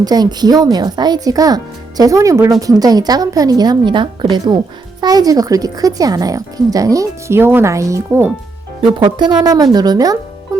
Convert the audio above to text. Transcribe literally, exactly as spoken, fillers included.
굉장히 귀염해요. 사이즈가 제 손이 물론 굉장히 작은 편이긴 합니다. 그래도 사이즈가 그렇게 크지 않아요. 굉장히 귀여운 아이이고 이 버튼 하나만 누르면.